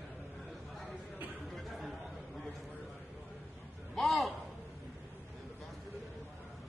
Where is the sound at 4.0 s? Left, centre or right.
Centre.